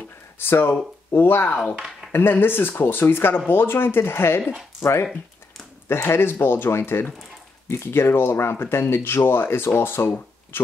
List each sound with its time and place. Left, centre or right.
0.4 s speech: left
5.9 s speech: left